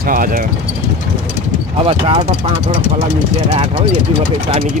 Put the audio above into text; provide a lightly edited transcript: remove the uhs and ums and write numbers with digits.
छ हजुर। अब चारवटा पाँचवटा खोला मिसिएर आएको ठाउँ यति मात्रै पानी।